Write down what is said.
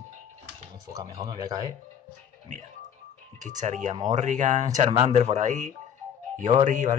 Enfoca mejor, me voy a caer. Mira, aquí estaría Morrigan, Charmander por ahí, Iori, ¿vale?